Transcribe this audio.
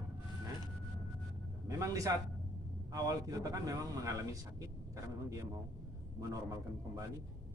Nah, memang di saat awal kita tekan memang mengalami sakit karena memang dia mau menormalkan kembali.